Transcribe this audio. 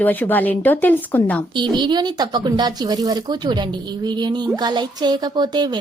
శుభాలేంటో తెలుసుకుందాం. ఈ వీడియోని తప్పకుండా చివరి వరకు చూడండి. ఈ వీడియోని ఇంకా లైక్ చేయకపోతే.